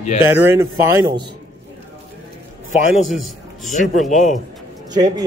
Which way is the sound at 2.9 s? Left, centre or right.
Centre.